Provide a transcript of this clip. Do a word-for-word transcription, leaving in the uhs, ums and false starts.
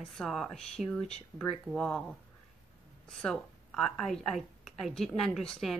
I saw a huge brick wall. So I, I, I, I didn't understand.